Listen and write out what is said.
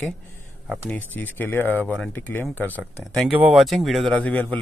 अपनी इस चीज़ के लिए वारंटी क्लेम कर सकते हैं। Thank you for watching. Video ज़रा सी भी हेल्पफुल।